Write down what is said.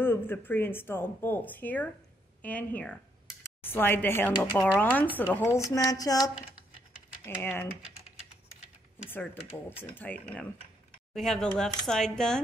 Move the pre-installed bolts here and here. Slide the handlebar on so the holes match up and insert the bolts and tighten them. We have the left side done.